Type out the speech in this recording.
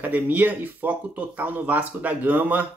Academia e foco total no Vasco da Gama.